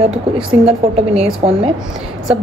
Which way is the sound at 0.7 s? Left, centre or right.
Right.